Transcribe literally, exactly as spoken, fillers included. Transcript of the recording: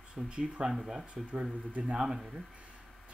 So g prime of x, so derivative of the denominator,